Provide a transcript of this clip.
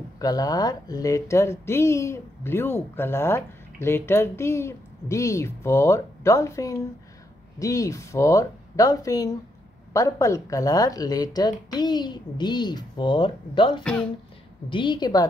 Color, letter D. Blue color, letter D. D for dolphin, D for dolphin. Purple color, letter D. D for dolphin. D के बाद।